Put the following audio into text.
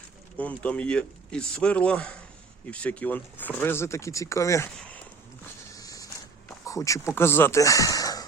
Вон там є і сверла, і всякі вон фрези такі цікаві. Хочу показати.